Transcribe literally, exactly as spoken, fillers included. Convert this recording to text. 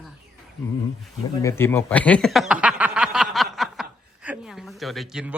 อืมแม่ติมเอาไป นี่ยังมา เจ้าได้กินบ่